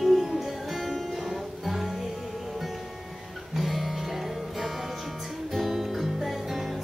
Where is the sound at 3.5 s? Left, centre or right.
Centre.